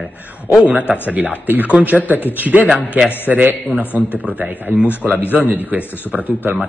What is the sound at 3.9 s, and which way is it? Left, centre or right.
Speech, left.